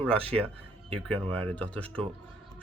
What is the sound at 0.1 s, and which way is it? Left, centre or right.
Speech, right.